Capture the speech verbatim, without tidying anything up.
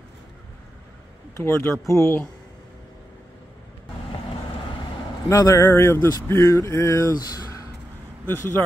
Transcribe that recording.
Towards our pool. Another area of dispute is this is our